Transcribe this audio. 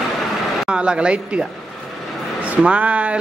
అలాగ లైట్గా స్మైల్.